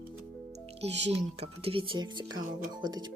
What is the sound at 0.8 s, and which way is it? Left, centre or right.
Speech, right.